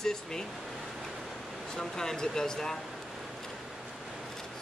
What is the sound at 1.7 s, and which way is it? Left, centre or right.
Speech, centre.